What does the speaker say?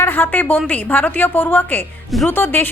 হাতে বন্দি ভারতীয় পড়ুয়াকে দ্রুত দেশে।